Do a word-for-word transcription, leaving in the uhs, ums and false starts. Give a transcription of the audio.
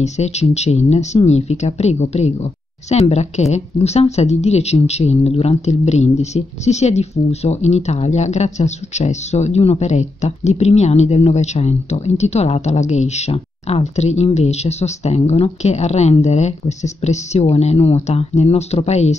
Cin cin significa prego prego. Sembra che l'usanza di dire cin cin durante il brindisi si sia diffuso in Italia grazie al successo di un'operetta dei primi anni del Novecento intitolata La Geisha. Altri invece sostengono che a rendere questa espressione nota nel nostro paese.